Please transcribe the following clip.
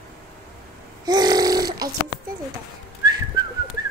I can still do that.